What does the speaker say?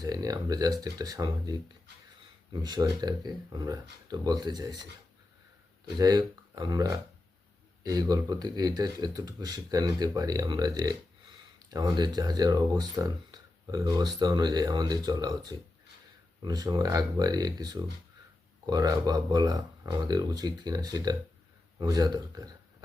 চাইনি, আমরা জাস্ট একটা সামাজিক বিষয়টাকে আমরা একটু বলতে চাইছিলাম। তো যাই হোক, আমরা এই গল্প থেকে এটা এতটুকু শিক্ষা নিতে পারি আমরা যে আমাদের যা যার অবস্থান বা ব্যবস্থা অনুযায়ী আমাদের চলা উচিত। কোনো সময় আগ বাড়িয়ে কিছু করা বা বলা আমাদের উচিত কিনা সেটা বোঝা দরকার।